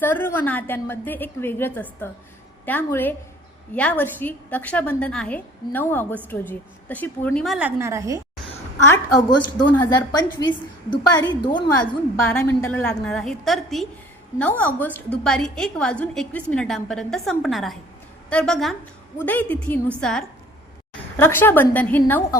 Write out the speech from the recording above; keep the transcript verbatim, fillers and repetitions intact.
सर्व नात्यांमध्ये एक वेगळंच असतं. त्यामुळे यावर्षी रक्षाबंधन आहे नऊ ऑगस्ट रोजी. तशी पौर्णिमा लागणार आहे आठ ऑगस्ट दोन हजार पंचवीस दुपारी दोन वाजून बारा मिनिटाला लागणार आहे, तर ती नऊ ऑगस्ट दुपारी एक वाजून एकवीस मिनिटांपर्यंत संपणार आहे. तर बघा, उदय तिथीनुसार रक्षाबंधन हे नऊ.